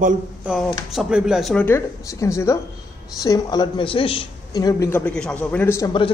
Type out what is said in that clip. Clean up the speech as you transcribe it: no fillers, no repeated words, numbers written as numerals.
Bulb supply will isolated. So you can see the same alert message in your Blynk application also. When it is temperature